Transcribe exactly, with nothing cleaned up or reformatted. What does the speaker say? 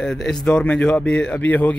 इस दौर में जो अभी अभी हो।